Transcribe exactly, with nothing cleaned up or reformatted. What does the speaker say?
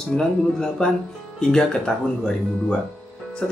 sembilan puluh delapan hingga ke tahun dua ribu dua.